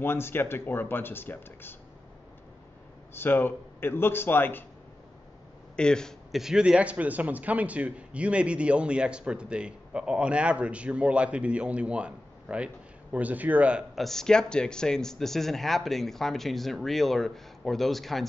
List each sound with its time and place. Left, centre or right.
0.0 s speech: left
3.2 s speech: left
5.8 s speech: centre
6.3 s a man's voice: centre
13.9 s speech: centre